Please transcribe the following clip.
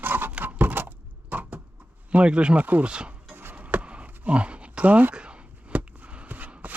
No i ktoś ma kurs. O, tak.